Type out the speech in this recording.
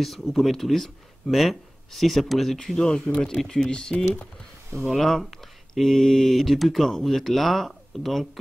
Vous pouvez mettre tourisme, mais si c'est pour les études, je peux mettre études ici. Voilà. Et depuis quand vous êtes là? Donc,